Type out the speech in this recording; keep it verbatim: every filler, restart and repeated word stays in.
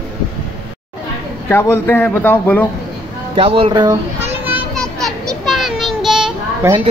क्या बोलते हैं बताओ, बोलो क्या बोल रहे हो? चड्डी पहनेंगे। पहन के।